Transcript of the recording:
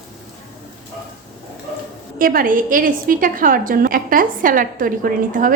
এবারে এই রেসিপিটা খাওয়ার জন্য একটা স্যালাড তৈরি করে নিতে হবে।